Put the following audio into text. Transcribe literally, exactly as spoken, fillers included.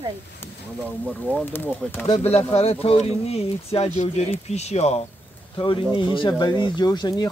والا عمر روان دمو خوی. ده بالاخره طوری نی، سیاه جوجری پیش یا طوری نی، هیچ بدی جوش نی.